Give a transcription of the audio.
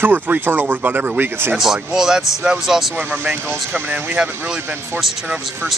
2 or 3 turnovers about every week, it seems like. Well, that was also one of our main goals coming in. We haven't really been forced to turnovers the first